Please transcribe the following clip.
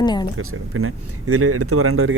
തന്നെയാണ്. തീർച്ചയായിട്ടും. പിന്നെ ഇതിൽ എടുത്തു പറയേണ്ട ഒരു